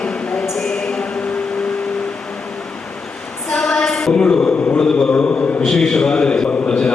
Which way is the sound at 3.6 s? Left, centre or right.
Centre.